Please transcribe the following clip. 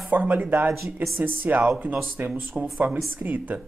Formalidade essencial que nós temos como forma escrita.